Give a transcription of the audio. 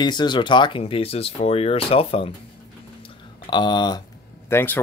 Pieces or talking pieces for your cell phone. Thanks for